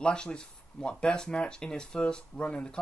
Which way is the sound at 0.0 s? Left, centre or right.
Centre.